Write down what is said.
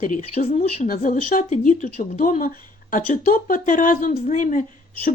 Що змушена залишати діточок вдома, а чи топати разом з ними, щоб